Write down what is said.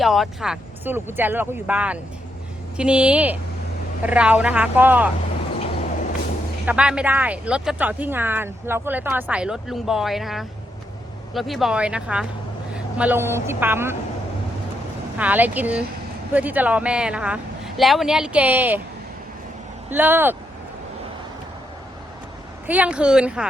ออสค่ะสรุปกุญแจรถเราก็อยู่บ้าน ทีนี้ เรานะคะก็ กลับบ้านไม่ได้ รถก็จอดที่งาน เราก็เลยต้องอาศัยรถลุงบอยนะคะ รถพี่บอยนะคะ มาลงที่ปั๊ม หาอะไรกินเพื่อที่จะรอแม่นะคะ แล้ววันนี้ลิเก เลิก เที่ยงคืนค่ะ